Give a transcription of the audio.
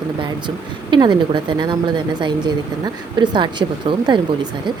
ബാഡ്ജും പിന്നെ അതിന്റെ കൂടെ തന്നെ നമ്മൾ തന്നെ സൈൻ ചെയ്തിരിക്കുന്ന ഒരു സാക്ഷ്യപത്രവും തരും പോലീസുകാർ.